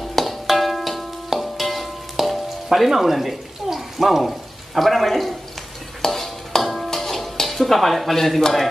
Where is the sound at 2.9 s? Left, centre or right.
Centre.